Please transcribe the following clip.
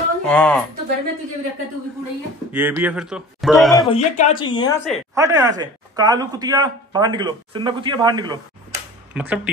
हाँ। तो घर में तुझे भी रखा, तू भी कूड़ा ही है। ये भी है फिर तो। तो भैया क्या चाहिए यहाँ से? हटो यहाँ से। कालू कुतिया बाहर निकलो, सिम्बा कुतिया बाहर निकलो। मतलब।